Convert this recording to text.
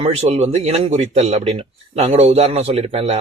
தமிழ் சொல் வந்து இனங்குறித்தல் அப்படின்னு நான் கூட உதாரணம் சொல்லியிருப்பேன்ல.